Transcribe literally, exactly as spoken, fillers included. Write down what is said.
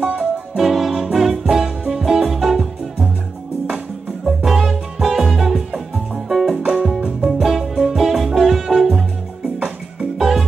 (no speech)